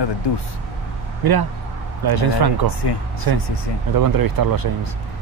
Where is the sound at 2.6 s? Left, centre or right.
Left.